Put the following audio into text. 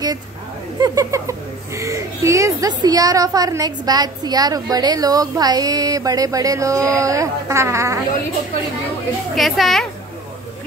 He is the CR of our next batch. CR बड़े लोग भाई, बड़े बड़े लोग। कैसा है?